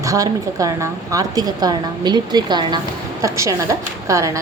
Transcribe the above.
ಧಾರ್ಮಿಕ ಕಾರಣ, ಆರ್ಥಿಕ ಕಾರಣ, ಮಿಲಿಟ್ರಿ ಕಾರಣ, ತಕ್ಷಣದ ಕಾರಣ.